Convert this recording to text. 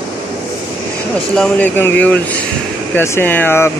अस्सलाम वालेकुम व्यूअर्स, कैसे हैं आप?